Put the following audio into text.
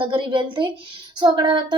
దగ్గరికి వెళ్తే సో అక్కడ.